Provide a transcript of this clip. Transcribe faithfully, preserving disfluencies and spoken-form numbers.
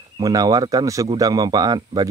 Menawarkan segudang manfaat bagi.